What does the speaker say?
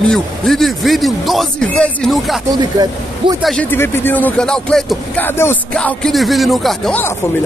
Mil e divide em 12 vezes no cartão de crédito. Muita gente vem pedindo no canal: Cleiton, cadê os carros que dividem no cartão? Olha lá, família.